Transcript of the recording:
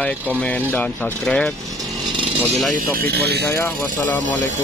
Like, komen, dan subscribe. Wabillahi taufiq wal hidayah. Wassalamualaikum.